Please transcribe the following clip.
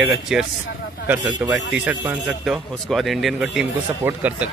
Cheers कर सकते हो भाई, टी शर्ट पहन सकते हो, उसके बाद इंडियन का टीम को सपोर्ट कर सकते हो।